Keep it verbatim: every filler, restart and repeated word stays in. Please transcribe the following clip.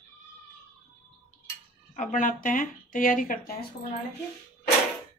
अब बनाते हैं, तैयारी करते हैं इसको बनाने की।